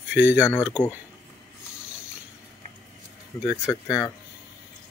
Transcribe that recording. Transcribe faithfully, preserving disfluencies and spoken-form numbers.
फी जानवर को देख सकते हैं आप।